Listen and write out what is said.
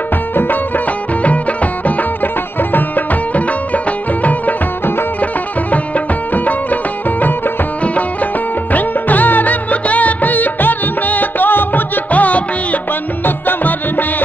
श्रृंगार मुझे भी करने दो, मुझको भी बनने संवरने।